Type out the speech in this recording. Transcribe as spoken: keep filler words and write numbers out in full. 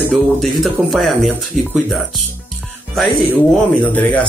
Recebeu o devido acompanhamento e cuidados. Aí o homem na delegacia